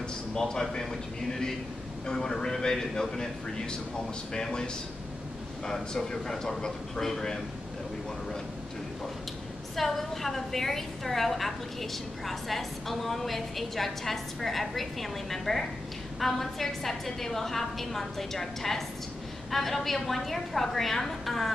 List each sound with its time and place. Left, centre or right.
0.3 s a woman's voice: centre
5.7 s a woman's voice: centre
9.8 s a woman's voice: centre